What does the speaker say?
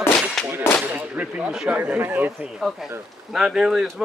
You'll be gripping the shotgun in both hands. Okay. Not nearly as much.